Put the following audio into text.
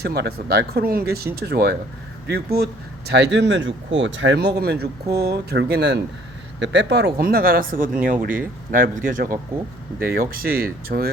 말해서 날카로운 게 진짜 좋아요. 그리고 잘 들면 좋고 잘 먹으면 좋고 결국에는 그 빼빠로 겁나 갈아 쓰거든요. 우리 날 무뎌져 갖고. 근데 역시 저.